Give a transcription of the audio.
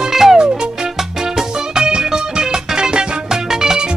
(no speech)